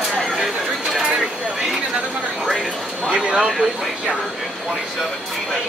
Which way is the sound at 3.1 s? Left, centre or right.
Right.